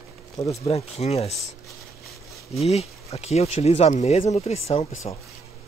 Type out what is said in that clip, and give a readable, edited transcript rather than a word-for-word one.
Todas branquinhas. E aqui eu utilizo a mesma nutrição, pessoal.